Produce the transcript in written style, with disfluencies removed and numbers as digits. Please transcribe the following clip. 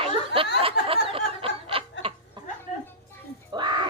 Wow.